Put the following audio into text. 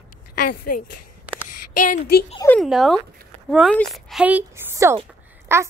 I think. And do you know worms hate soap? That's